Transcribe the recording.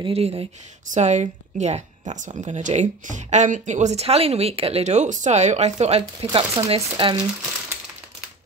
Really, do they? So yeah, that's what I'm going to do. It was Italian week at Lidl, so I thought I'd pick up some of this.